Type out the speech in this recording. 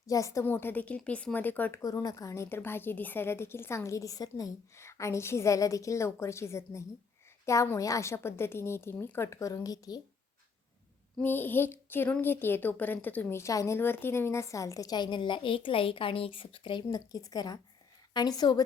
जास्त मोठ्या देखील पीसमध्ये कट करू नका, नाहीतर भाजी दिसायला देखील चांगली दिसत नाही आणि शिजायला देखील लवकर शिजत नाही. त्यामुळे अशा पद्धतीने इथे मी कट करून घेते. मी हे चिरून घेते तोपर्यंत तुम्ही चॅनलवरती नवीन असाल तर चॅनलला एक लाईक आणि एक सबस्क्राईब नक्कीच करा आणि सोबत.